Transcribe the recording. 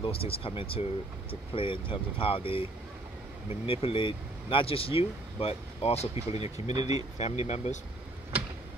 Those things come into play in terms of how they manipulate not just you, but also people in your community, family members.